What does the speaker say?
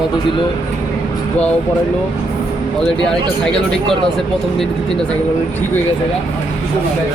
দিল, দোয়াও পড়াইলো। অলরেডি আরেকটা সাইকেলও ঠিক করতেছে। প্রথম দিন দু তিনটা সাইকেল অলরেডি ঠিক হয়ে গেছে গা।